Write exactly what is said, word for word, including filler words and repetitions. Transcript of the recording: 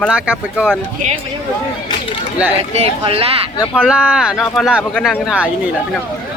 มาลากลับไปก่อน และ เจพอลล่า แล้วพอล่าเนาะพอล่าเพิ่นก็นั่งถ่ายอยู่นี่แหละพี่น้อง